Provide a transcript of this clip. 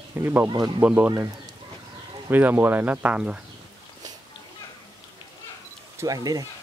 Những cái bầu bồn bồn này. Bây giờ mùa này nó tàn rồi. Chụp ảnh đây này.